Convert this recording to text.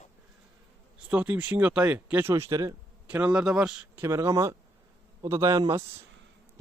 Stok diye bir şeyin yok dayı. Geç o işleri. Kenarlarda var kemerin ama o da dayanmaz.